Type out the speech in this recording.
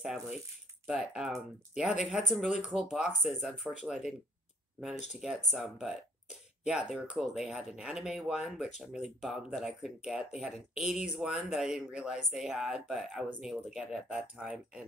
Family. But yeah, they've had some really cool boxes. Unfortunately, I didn't manage to get some, but yeah, they were cool. They had an anime one, which I'm really bummed that I couldn't get. They had an 80s one that I didn't realize they had, but I wasn't able to get it at that time. And